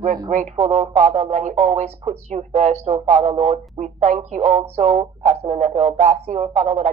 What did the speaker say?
We're grateful, oh Father, that he always puts you first, oh Father Lord. We thank you also, Pastor Nneneke Obasi, oh Father Lord.